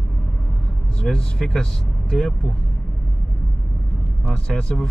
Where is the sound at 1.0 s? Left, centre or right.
Centre.